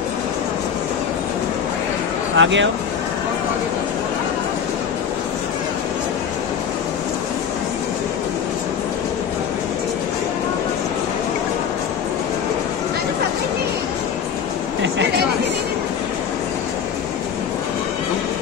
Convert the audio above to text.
आगे आओ।